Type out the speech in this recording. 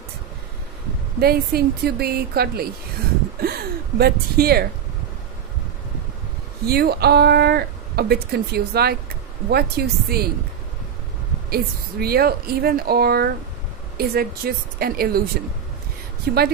They seem to be cuddly. But here, you are a bit confused, like what you're seeing is real even, or is it just an illusion? You might be